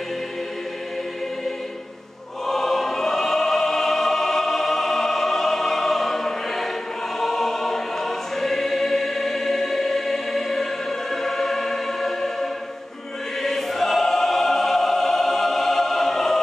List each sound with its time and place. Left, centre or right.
2.4 s choir: centre